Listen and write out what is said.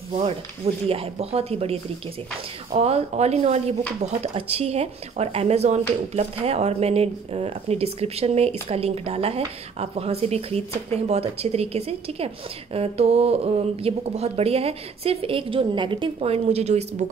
Word वो दिया है बहुत ही बढ़िया तरीके से। All in all ये बुक बहुत अच्छी है और अमेज़ॉन पे उपलब्ध है और मैंने अपनी डिस्क्रिप्शन में इसका लिंक डाला है, आप वहाँ से भी ख़रीद सकते हैं बहुत अच्छे तरीके से, ठीक है। तो ये बुक बहुत बढ़िया है। सिर्फ एक जो नेगेटिव पॉइंट मुझे जो इस बुक